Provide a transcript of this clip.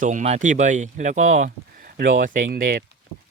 ส่งมาที่ใบแล้วก็ รอแสงแดด